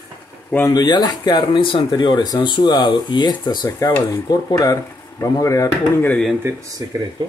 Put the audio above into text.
Cuando ya las carnes anteriores han sudado y esta se acaba de incorporar, vamos a agregar un ingrediente secreto.